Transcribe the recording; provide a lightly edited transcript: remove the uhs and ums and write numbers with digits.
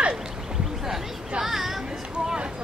Who's that? Miss Clark.